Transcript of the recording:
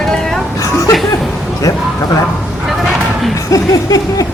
เชฟช็อกโกแลต